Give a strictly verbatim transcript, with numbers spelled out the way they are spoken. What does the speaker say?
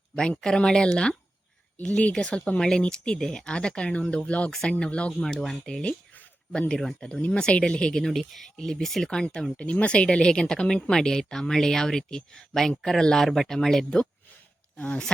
ಭಯಂಕರ ಮಳೆ ಅಲ್ಲ, ಇಲ್ಲಿ ಈಗ ಸ್ವಲ್ಪ ಮಳೆ ನಿಂತಿದೆ. ಆದ ಕಾರಣ ಒಂದು ವ್ಲಾಗ್, ಸಣ್ಣ ವ್ಲಾಗ್ ಮಾಡುವ ಅಂತೇಳಿ ಬಂದಿರುವಂಥದ್ದು. ನಿಮ್ಮ ಸೈಡಲ್ಲಿ ಹೇಗೆ ನೋಡಿ, ಇಲ್ಲಿ ಬಿಸಿಲು ಕಾಣ್ತಾ ಉಂಟು. ನಿಮ್ಮ ಸೈಡಲ್ಲಿ ಹೇಗೆ ಅಂತ ಕಮೆಂಟ್ ಮಾಡಿ ಆಯಿತಾ. ಮಳೆ ಯಾವ ರೀತಿ, ಭಯಂಕರ ಅಲ್ಲ ಆರ್ಭಟ ಮಳೆದ್ದು.